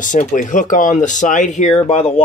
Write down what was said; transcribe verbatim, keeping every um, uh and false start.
Simply hook on the side here by the